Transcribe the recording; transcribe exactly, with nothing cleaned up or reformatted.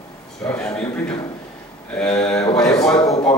É a minha opinião. É, o Bahia pode, o